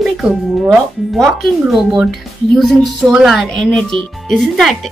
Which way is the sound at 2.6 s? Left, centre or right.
Centre.